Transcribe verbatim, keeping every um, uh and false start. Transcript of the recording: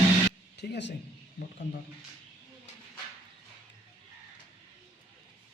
ঠিক আছে, বোৰ্ডখন ধৰ।